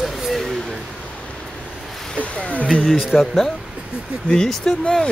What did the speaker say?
Wie is dat nou? Wie is dat nou?